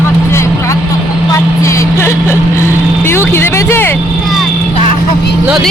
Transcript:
পিহু খিদে পেয়েছে? নদী।